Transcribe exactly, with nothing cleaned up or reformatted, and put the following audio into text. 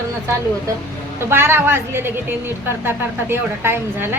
करणं चालू होतं, तर बारा वाजलेले की ते नीट करता करता ते एवढा टाइम झाला.